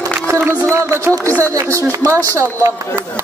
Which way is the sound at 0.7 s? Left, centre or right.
Right.